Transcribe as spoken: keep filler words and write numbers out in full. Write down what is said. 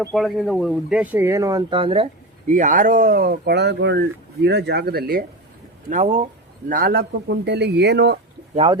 ಕೊಳದಿಂದ ಉ- ಉದ್ದೇಶ ಏನು ಅಂತ ಅಂದರೆ, ಈ ಆರು ಕೊಳಗಳು ಇರೋ ಜಾಗದಲ್ಲಿ ನಾವು ನಾಲ್ಕು ಕುಂಟೆಲಿ ಏನು ಯಾವುದೇ.